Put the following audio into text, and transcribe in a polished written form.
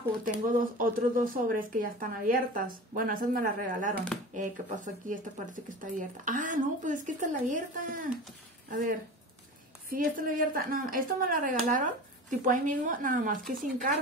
Tengo otros dos sobres que ya están abiertas. Bueno, esas me las regalaron. ¿Qué pasó aquí? Esta parece que está abierta. Ah, no, pues es que esta es la abierta. A ver. Sí, esta es la abierta. No, esto me la regalaron tipo ahí mismo, nada más que sin carta.